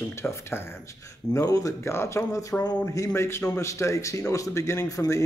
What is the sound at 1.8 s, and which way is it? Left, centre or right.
A man's voice, left.